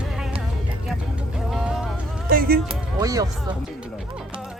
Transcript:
어이없어.